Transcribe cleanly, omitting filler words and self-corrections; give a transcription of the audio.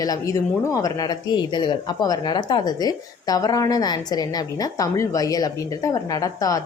இது மூணும் அவர் நடத்திய இதழ்கள். அப்போ அவர் நடத்தாதது தவறான ஆன்சர் என்ன அப்படின்னா தமிழ் வயல் அப்படின்றது அவர் நடத்தாத.